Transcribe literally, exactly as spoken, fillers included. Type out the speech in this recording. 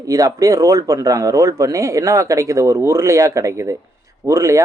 இதை அப்படியே ரோல் பண்ணுறாங்க. ரோல் பண்ணி என்னவா கிடைக்குது? ஒரு உருளையாக கிடைக்குது. உருளையாக.